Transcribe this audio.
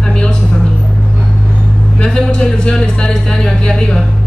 Amigos y familia. Me hace mucha ilusión estar este año aquí arriba.